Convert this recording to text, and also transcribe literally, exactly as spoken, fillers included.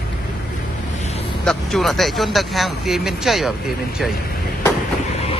ដឹកជូនអតិថិជនទៅខាងបន្ទាយមានជ័យបាទបន្ទាយមានជ័យ។